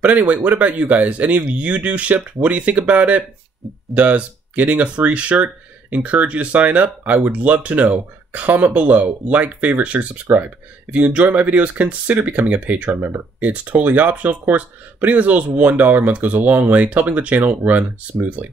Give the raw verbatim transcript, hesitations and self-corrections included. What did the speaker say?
But anyway, what about you guys? Any of you do Shipt? What do you think about it? Does getting a free shirt encourage you to sign up? I would love to know. Comment below, like, favorite, share, subscribe. If you enjoy my videos, consider becoming a Patreon member. It's totally optional, of course, but even as little as one dollar a month goes a long way to helping the channel run smoothly.